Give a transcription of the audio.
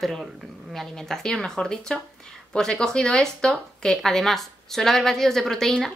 Pero mi alimentación, mejor dicho, pues he cogido esto, que además suele haber batidos de proteína.